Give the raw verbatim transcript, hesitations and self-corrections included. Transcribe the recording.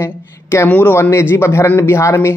कैमूर वन्य जीव अभ्यारण्य बिहार में।